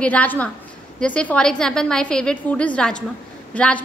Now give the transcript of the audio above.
Rajma, जैसे for example my favourite food is rajma.